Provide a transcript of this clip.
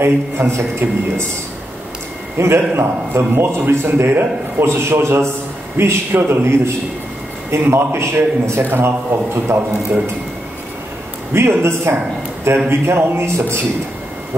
8 consecutive years. In Vietnam, the most recent data also shows us we secured the leadership in market share in the second half of 2013. We understand that we can only succeed.